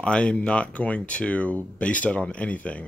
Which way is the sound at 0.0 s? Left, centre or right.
Left.